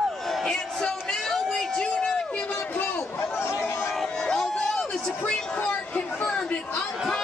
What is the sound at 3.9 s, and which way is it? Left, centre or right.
Crowd, centre.